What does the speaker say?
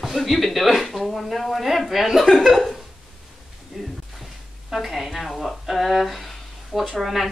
What have you been doing? I wanna know what happened. Okay, now what? Watch a romantic.